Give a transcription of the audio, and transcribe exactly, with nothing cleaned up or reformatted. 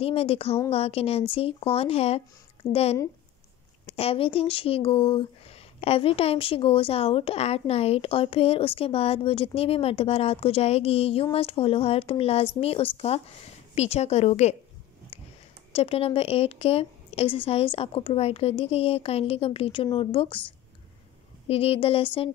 मैं दिखाऊंगा कि नैन्सी कौन है। Then everything she go every time she goes out at night, और फिर उसके बाद वो जितनी भी मरतबा रात को जाएगी, you must follow her, तुम लाजमी उसका पीछा करोगे। Chapter number eight के एक्सरसाइज आपको प्रोवाइड कर दी गई है। Kindly complete your notebooks, read the lesson.